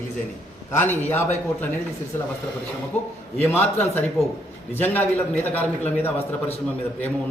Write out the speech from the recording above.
Release అయినాయి. కానీ 50 కోట్లు అనేది సిరిసిల్ల వస్త్ర పరిశ్రమకు ఏమాత్రం సరిపోవు. నిజంగా వీళ్ళకు నేత కార్మికుల మీద, వస్త్ర పరిశ్రమ మీద ప్రేమ.